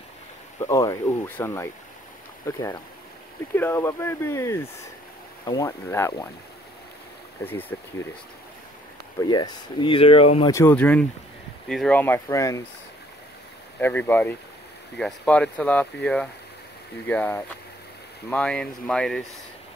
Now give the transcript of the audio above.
But alright, ooh, sunlight. Look at them. Look at all my babies. I want that one because he's the cutest. But yes, these are all my children. These are all my friends. Everybody. You got spotted tilapia. You got Mayans, Midas.